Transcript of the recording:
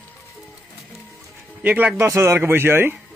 1,10,000को भैँसी है।